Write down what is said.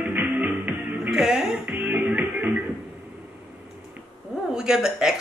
Okay. Ooh, we get the